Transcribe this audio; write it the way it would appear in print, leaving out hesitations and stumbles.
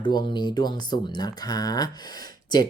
ดวงนี้ดวงสุ่มนะคะ 7